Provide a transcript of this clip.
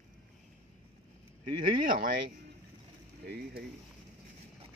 Hí hí hả mày? Hí hí.